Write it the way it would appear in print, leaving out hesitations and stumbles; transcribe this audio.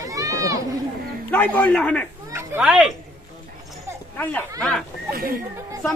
नहीं बोलना हमें। काय? नल्ला। हाँ।